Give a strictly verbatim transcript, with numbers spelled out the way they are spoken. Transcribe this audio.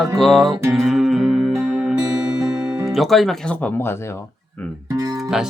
거, 음. 여기까지만 계속 반복하세요. 음. 다시.